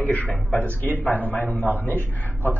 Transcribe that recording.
Eingeschränkt, weil das geht meiner Meinung nach nicht.